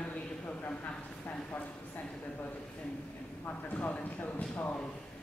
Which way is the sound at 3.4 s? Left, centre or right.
Left.